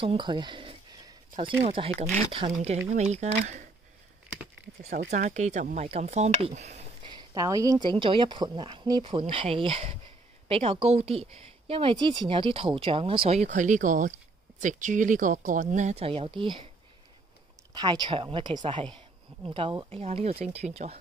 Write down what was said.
鬆佢啊！頭先我就係咁樣褪嘅，因為依家一隻手揸機就唔係咁方便。但我已經整咗一盤啦，呢盤係比較高啲，因為之前有啲徒長啦，所以佢呢個植株呢個幹呢就有啲太長啦，其實係唔夠。哎呀，呢度整斷咗。